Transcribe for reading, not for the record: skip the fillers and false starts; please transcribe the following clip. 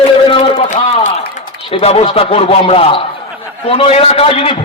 নেবেন আমার কথা, সে ব্যবস্থা করব আমরা। কোন এলাকায় যদি।